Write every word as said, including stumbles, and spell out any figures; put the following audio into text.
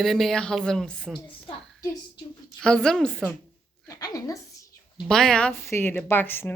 Denemeye hazır mısın? Stop this stupid. Hazır mısın? Ya anne, nasıl? Bayağı sihirli. Bak şimdi.